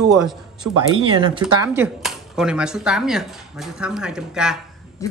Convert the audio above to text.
Số 7 nha, số 8 chứ. Con này mã số 8 nha, mã số 8 200k.